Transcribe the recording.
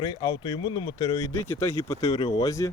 При аутоімунному тиреоїдиті та гіпотиреозі.